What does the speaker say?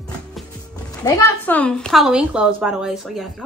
They got some Halloween clothes, by the way. So yeah, if y'all